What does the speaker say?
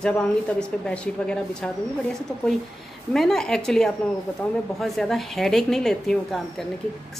जब आऊँगी तब इस पर बेडशीट वगैरह बिछा दूँगी बढ़िया से। तो कोई, मैं ना एक्चुअली आप लोगों को बताऊँ, मैं बहुत ज़्यादा हेडेक नहीं लेती हूँ काम करने की।